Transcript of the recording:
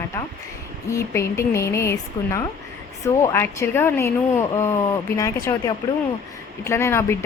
ఈ పెయింటింగ్ నేనే వేసుకున్నా. సో యాక్చువల్గా నేను వినాయక చవితి అప్పుడు ఇట్లనే నా బిడ్డ.